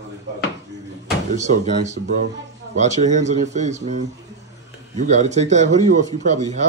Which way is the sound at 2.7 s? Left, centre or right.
Right.